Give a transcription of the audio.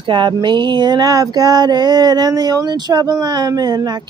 Got me and I've got it, and the only trouble I'm in, I